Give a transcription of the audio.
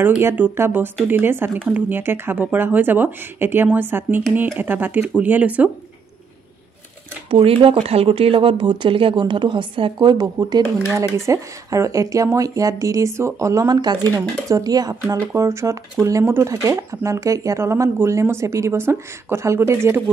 আৰু ইয়াত দুটা বস্তু দিলে চাটনিখন ধুনীয়াকৈ খাব পৰা হৈ যাব। এতিয়া মই চাটনিখিনি এটা বাতিত উলিয়াই লৈছোঁ। পুৰি লোৱা কঁঠাল গুটিৰ লগত ভোট জলকীয়া গোন্ধটো সঁচাকৈ বহুতেই ধুনীয়া লাগিছে। আৰু এতিয়া মই ইয়াত দি দিছোঁ অলপমান কাজি নেমু। যদি আপোনালোকৰ ওচৰত গোল নেমুটো থাকে, আপোনালোকে ইয়াত অলপমান গোল নেমু চেপি দিবচোন। কঁঠাল গুটিত যিহেতু।